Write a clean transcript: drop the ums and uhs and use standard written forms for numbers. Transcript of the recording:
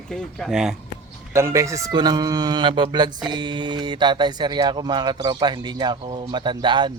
Yeah. Ilang beses ko nang nabablog si Tatay Ciriaco mga katropa, hindi niya ako matandaan.